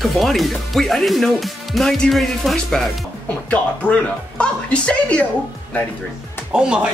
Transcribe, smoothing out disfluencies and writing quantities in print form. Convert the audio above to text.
Cavani. Wait, I didn't know. 90 rated flashback. Oh my god, Bruno. Oh, Eusebio. 93. Oh my.